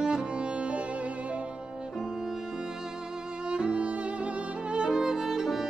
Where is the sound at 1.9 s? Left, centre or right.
Centre.